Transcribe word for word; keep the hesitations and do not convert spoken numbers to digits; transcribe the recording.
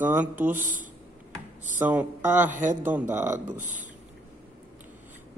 Cantos são arredondados.